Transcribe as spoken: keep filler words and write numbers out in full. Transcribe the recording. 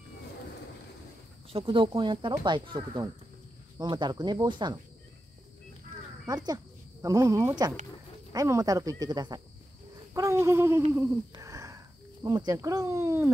食堂こんやったろ、バイク食堂に。桃太郎くん寝坊したの。まるちゃん、あ、も、ももちゃん。はい、桃太郎くん行ってください。コロン。ももちゃん、コロン。